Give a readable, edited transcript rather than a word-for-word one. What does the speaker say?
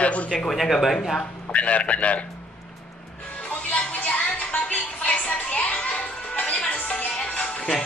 Walaupun cengkoknya gak banyak. Benar-benar. Mau bilang pujaan tapi kepleset ya. Namanya manusia ya.